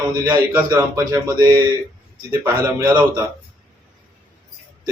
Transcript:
या एकाच ग्रामपंचायतमध्ये तिथे पाहायला मिळाला होता.